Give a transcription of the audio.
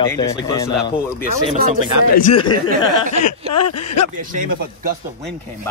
Dangerously close to that pole. It would be a shame if something happened. It would be a shame if a gust of wind came by.